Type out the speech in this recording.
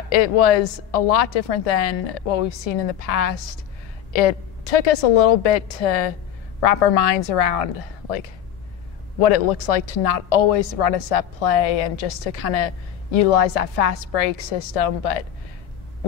It was a lot different than what we've seen in the past. It took us a little bit to wrap our minds around like what it looks like to not always run a set play and just to kind of utilize that fast break system, but